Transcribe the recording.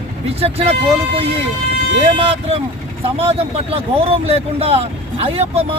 విచక్షణ కోల్పోయి ఏమాత్రం సమాజం పట్ల గౌరవం లేకుండా అయ్యప్ప.